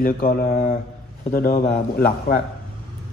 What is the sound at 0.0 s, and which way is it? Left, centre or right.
A man's voice, left.